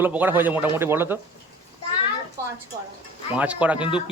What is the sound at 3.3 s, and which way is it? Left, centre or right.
Speech, centre.